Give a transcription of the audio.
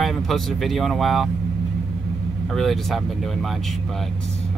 I haven't posted a video in a while. I really just haven't been doing much, but